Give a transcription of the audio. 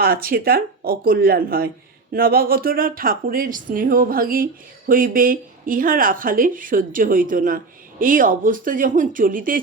পাছে তার অকল্যাণ হয়। নবাগতরা ঠাকুরের স্নেহভাগী হইবে, ইহা রাখালের সহ্য হইত না। এই অবস্থা যখন চলিতেছে।